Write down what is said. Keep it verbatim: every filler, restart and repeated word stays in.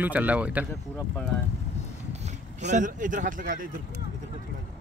चल रहा है वो इधर। इधर पूरा पड़ा है। थोड़ा इधर इधर हाथ लगा दे, इधर को इधर को थोड़ा।